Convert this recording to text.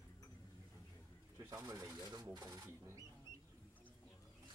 最慘係嚟咗都冇貢獻呢。